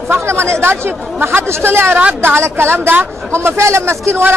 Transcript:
فإحنا ما نقدرش، ما حدش طلع رد على الكلام ده، هم فعلا ماسكين ورق.